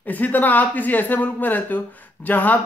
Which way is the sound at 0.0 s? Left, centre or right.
Left.